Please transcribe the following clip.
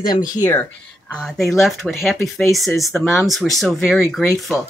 Them here. They left with happy faces. The moms were so very grateful.